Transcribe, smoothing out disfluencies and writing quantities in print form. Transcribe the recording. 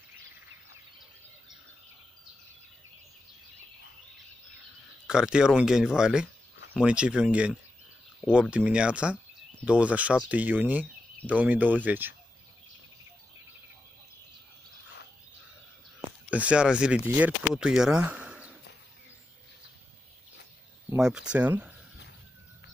Cartierul Ungheni Vale, municipiul Ungheni, 8 dimineața, 27 iunie 2020. În seara zilei de ieri, Prutul era mai puțin.